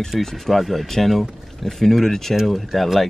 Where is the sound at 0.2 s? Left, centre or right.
Centre.